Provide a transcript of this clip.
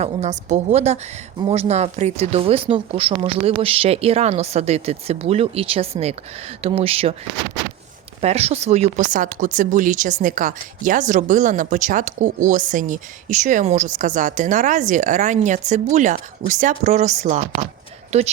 У нас погода, можна прийти до висновку, що, можливо, ще і рано садити цибулю і часник, тому що першу свою посадку цибулі і часника я зробила на початку осені. І що я можу сказати? Наразі рання цибуля уся проросла. То